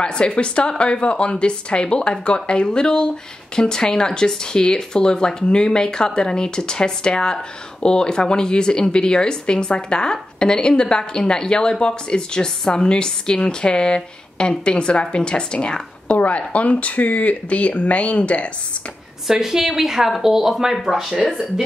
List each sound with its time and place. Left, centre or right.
0.0 s a woman's voice: left
16.2 s speech: left
19.2 s a woman's voice: centre